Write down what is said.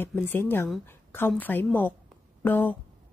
Mình sẽ nhận 0,1 đô.